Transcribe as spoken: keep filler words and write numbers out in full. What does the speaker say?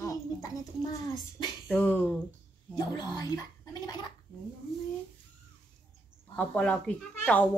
Mintanya tuh emas. Tuh. Ya Allah, ini Pak, ini Pak, ini Pak. Apalagi cowok.